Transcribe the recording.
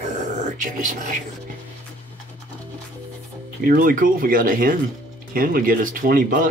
Chickee Smasher. It'd be really cool if we got a hen. Hen would get us 20 bucks.